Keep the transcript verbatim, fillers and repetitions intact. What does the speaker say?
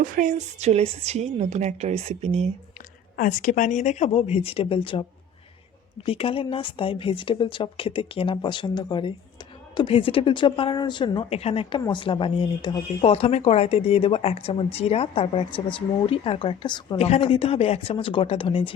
Friends, চলে এসেছি নতুন একটা রেসিপি নিয়ে। আজকে বানিয়ে দেখাবো ভেজিটেবল চপ। বিকালের নাস্তায় ভেজিটেবল চপ খেতে কে না পছন্দ করে? তো ভেজিটেবল চপ বানানোর জন্য এখানে একটা মশলা বানিয়ে নিতে হবে। প্রথমে কড়াইতে দিয়ে দেবো এক চামচ জিরা, তারপর এক চামচ মৌরি আর কয়েকটা শুকনো লঙ্কা। এখানে দিতে হবে এক চামচ গোটা ধনে জিরা।